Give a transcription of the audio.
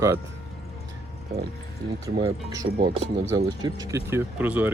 Кат. Там, ну, тримає поки що бокс. Вона взяла щипчики ті прозорі.